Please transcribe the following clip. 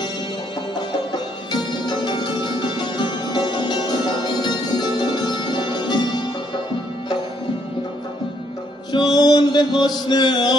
چون به حسن.